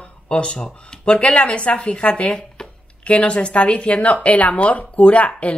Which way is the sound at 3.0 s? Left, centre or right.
Left.